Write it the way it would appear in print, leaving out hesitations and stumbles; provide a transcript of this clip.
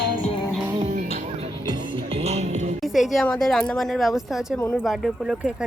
এই যে আমাদের রান্নাবান্নার ব্যবস্থা আছে মনুর বার্থডে উপলক্ষে। এখানে।